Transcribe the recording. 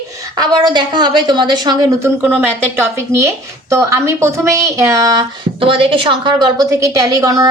আবারও দেখা হবে তোমাদের সঙ্গে নতুন কোনো ম্যাথের টপিক নিয়ে। তো আমি প্রথমেই তোমাদেরকে সংখ্যার গল্প থেকে ট্যালি গণনা।